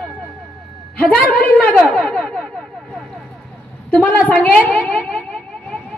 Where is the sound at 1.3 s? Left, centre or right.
Centre.